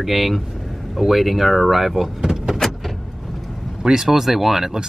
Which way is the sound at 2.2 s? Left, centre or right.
Centre.